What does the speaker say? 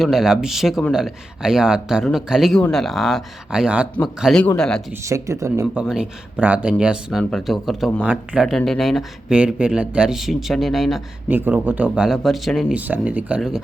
ఉండాలి, అభిషేకం ఉండాలి అయ్యా, తరుణ కలిగి ఉండాలి, ఆ ఆత్మ కలిగి ఉండాలి. అది శక్తితో నింపమని ప్రార్థన చేస్తున్నాను. ప్రతి ఒక్కరితో మాట్లాడండి నైనా, పేరు పేరున దర్శించండి నైనా, నీ కృపతో బలపరచండి, నీ సన్నిధి.